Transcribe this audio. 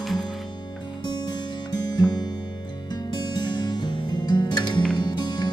(no speech)